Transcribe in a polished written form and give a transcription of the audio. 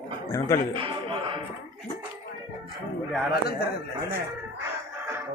వెనకాల.